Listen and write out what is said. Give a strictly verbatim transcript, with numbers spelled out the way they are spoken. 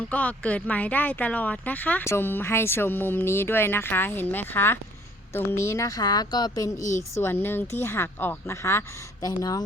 ก็เกิดใหม่ได้ตลอดนะคะ ชมให้ชมมุมนี้ด้วยนะคะเห็นไหมคะ ตรงนี้นะคะก็เป็นอีกส่วนหนึ่งที่หักออกนะคะ แต่น้อง